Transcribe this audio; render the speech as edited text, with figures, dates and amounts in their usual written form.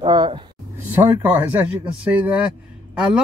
So guys, as you can see there, our